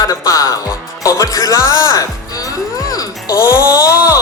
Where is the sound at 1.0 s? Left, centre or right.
Left.